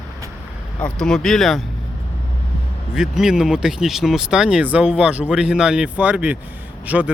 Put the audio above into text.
Автомобіля в відмінному технічному стані. Зауважу, в оригінальній фарбі, жоден.